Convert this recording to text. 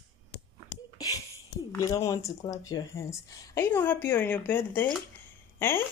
You don't want to clap your hands. Are you not happy on your birthday? Eh?